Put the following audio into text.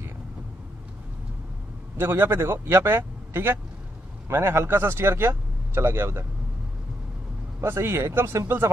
देखो यहाँ पे, देखो यहाँ पे है, ठीक है। मैंने हल्का सा स्टीयर किया, चला गया उधर। बस यही है, एकदम सिंपल सा।